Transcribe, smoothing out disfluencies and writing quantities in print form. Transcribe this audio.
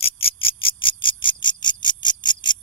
(no speech)